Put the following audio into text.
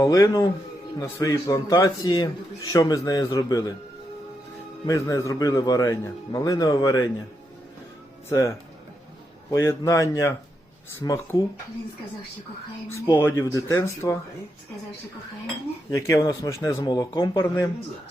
Малину на своїй плантації. Що ми з нею зробили? Ми з нею зробили варення. Малинове варення. Це поєднання смаку, Він сказав, що кохає мене. спогадів дитинства, Сказав, що кохає мене. яке воно смачне з молоком парним.